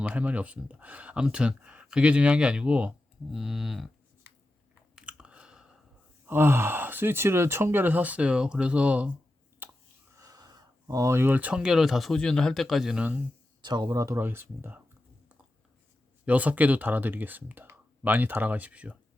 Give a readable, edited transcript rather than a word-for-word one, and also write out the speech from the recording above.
할 말이 없습니다. 아무튼 그게 중요한 게 아니고 스위치를 1000개를 샀어요. 그래서 이걸 1000개를 다 소진을 할 때까지는 작업을 하도록 하겠습니다. 6개도 달아드리겠습니다. 많이 달아가십시오.